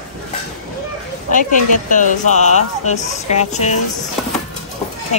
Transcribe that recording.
I can get those off, those scratches.